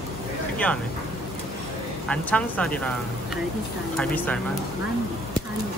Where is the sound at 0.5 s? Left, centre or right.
Centre.